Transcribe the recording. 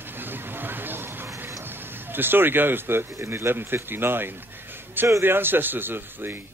The story goes that in 1159, two of the ancestors of the